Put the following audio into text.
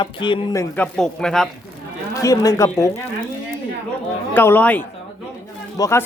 ครีม 1 กระปุกนะครับ ครีม 1 กระปุก 900 บวกค่า